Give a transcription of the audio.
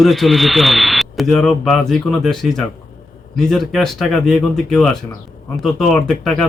দূরে চলে যেতে হবে। সৌদি আরব বা যে কোনো দেশেই যাক, নিজের ক্যাশ টাকা দিয়ে কিন্তু কেউ আসে না। অন্তত অর্ধেক টাকা।